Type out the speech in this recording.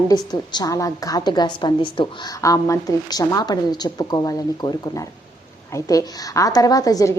ఖండిస్తూ చాలా ఘాటుగా స్పందిస్తూ ఆ మంత్రి క్షమాపణలు చెప్పుకోవాలని కోరుకున్నారు. అయితే ఆ తర్వాత జరిగిన